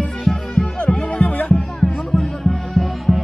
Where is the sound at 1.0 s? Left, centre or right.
Left.